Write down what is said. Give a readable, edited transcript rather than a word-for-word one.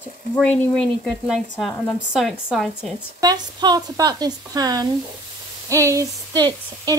Really, really good later, and I'm so excited. Best part about this pan is that it